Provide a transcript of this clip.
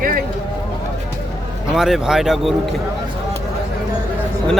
আমার এই ভাইটা গরুকে।